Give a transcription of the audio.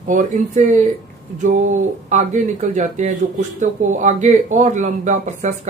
और इनसे जो आगे निकल जाते हैं, जो कुश्तों को आगे और लंबा प्रोसेस।